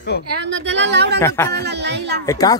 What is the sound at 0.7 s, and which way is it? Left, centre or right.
Speech, right.